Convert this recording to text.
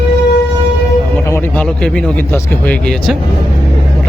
মোটামুটি ভালো কেবিনও কিন্তু আজকে হয়ে গিয়েছে।